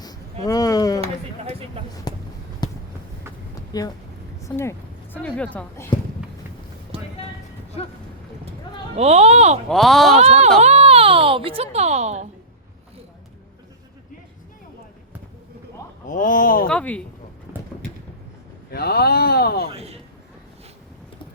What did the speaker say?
할 수 있다, 할 수 있다, 할 수 있다. 얘 선영이 비었잖아. 오! 와, 좋았다. 와, 미쳤다. 오. 까비. 야.